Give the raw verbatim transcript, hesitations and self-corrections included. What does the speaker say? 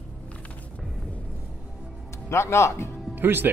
Knock, knock. Who's there?